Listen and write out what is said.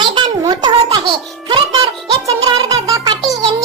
मैदान मोठं होत आहे. खरं तर या चंद्रहारदादा पाटील यांनी.